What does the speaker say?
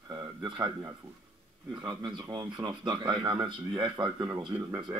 Dit ga ik niet uitvoeren. U gaat mensen gewoon vanaf dag Wij gaan mensen die echt, wij kunnen wel zien als mensen echt.